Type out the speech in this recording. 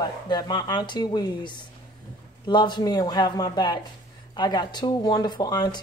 That my Auntie Weeze loves me and will have my back. I got two wonderful aunties.